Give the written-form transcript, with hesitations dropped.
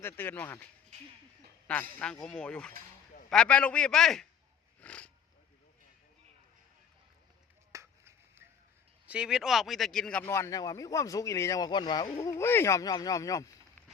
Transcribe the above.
แต่ตื่นว่าหัน นั่นนั่งโคโมอยู่ ไปไปลูกพี่ไป ชีวิตออกมีแต่กินกับนอนจังว่ามีความสุขอีหลีจังว่าคนว่าโอ้ยยอมยอมยอมยอม